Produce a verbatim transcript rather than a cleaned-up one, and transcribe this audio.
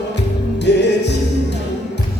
내 친구.